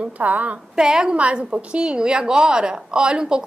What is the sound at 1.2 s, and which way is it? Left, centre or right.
A woman's voice, right.